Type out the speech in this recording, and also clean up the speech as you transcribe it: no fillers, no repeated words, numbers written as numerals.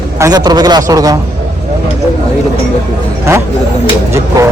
എനിക്ക് എത്ര രൂപയ്ക്ക് ലാസ്റ്റ് കൊടുക്കാം? ഏ?